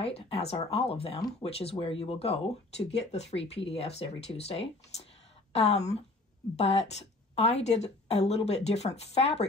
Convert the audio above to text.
As are all of them, which is where you will go to get the 3 PDFs every Tuesday. But I did a little bit different fabric.